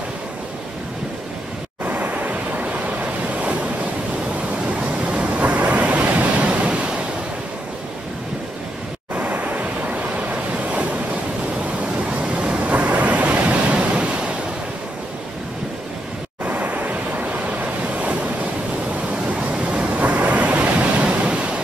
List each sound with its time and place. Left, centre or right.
1.9 s waves: right
5.3 s waves: right
9.1 s vehicle: right
9.8 s waves: right
12.1 s waves: right
16.4 s waves: right